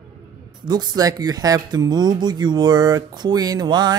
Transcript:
Looks like you have to move your queen. Why?